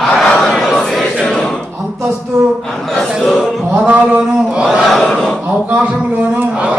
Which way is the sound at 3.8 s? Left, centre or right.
Centre.